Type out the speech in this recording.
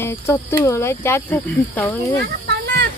Cho tôi lấy trái cho tàu nữa.